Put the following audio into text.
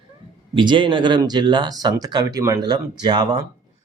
విజయనగరం జిల్లా సంతకవిటి మండలం జావాం.